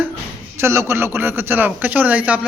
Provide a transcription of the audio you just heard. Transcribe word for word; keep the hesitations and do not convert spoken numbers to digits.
चल लवकर लवकर लवकर चला. कशावर जायचं आपल्याला?